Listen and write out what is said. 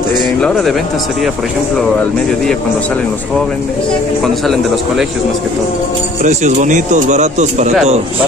En la hora de venta sería, por ejemplo, al mediodía cuando salen los jóvenes, cuando salen de los colegios más que todo. Precios bonitos, baratos para todos.